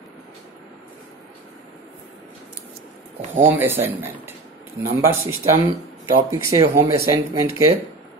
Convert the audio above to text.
Home assignment, number system topic से home assignment के।